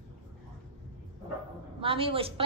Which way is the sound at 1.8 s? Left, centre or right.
Centre.